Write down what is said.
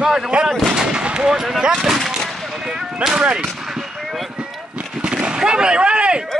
Captain, they're ready. Company ready!